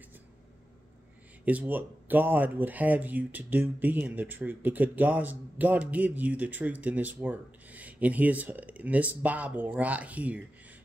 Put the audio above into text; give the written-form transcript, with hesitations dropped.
Is what God would have you to do, being the truth. Because God give you the truth in this word, in this Bible right here.